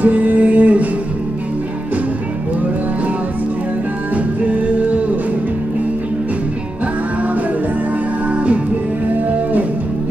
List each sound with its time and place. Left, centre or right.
0.0 s music: right
4.1 s music: right